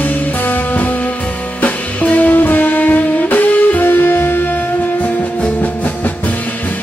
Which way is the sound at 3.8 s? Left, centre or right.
Left.